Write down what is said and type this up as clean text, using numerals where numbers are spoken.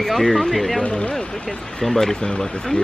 You all comment down below because somebody sounds like a scary